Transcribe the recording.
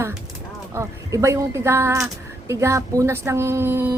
Oh, iba yung tiga punas ng.